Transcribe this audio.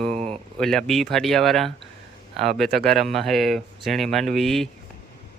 ઓલા બી ફાડિયાવાળા, આ બે તગારામાં હે ઝીણી માંડવી.